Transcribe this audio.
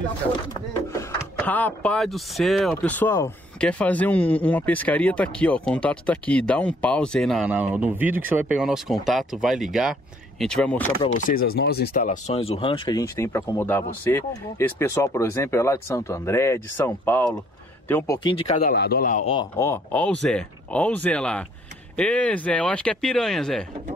Rapaz do céu, pessoal, quer fazer uma pescaria, tá aqui, ó, o contato tá aqui. Dá um pause aí no vídeo que você vai pegar o nosso contato, vai ligar. A gente vai mostrar pra vocês as nossas instalações, o rancho que a gente tem pra acomodar você. Esse pessoal, por exemplo, é lá de Santo André, de São Paulo. Tem um pouquinho de cada lado, ó lá, ó, ó, ó o Zé, ó o Zé lá. Ê, Zé, eu acho que é piranha, Zé.